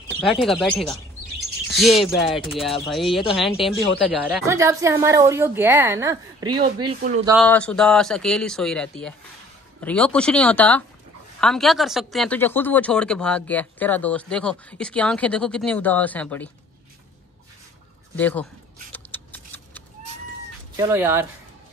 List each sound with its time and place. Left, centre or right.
0.2 s a woman's voice: centre
7.4 s speech: centre
18.1 s a sound: centre
20.7 s a woman's voice: centre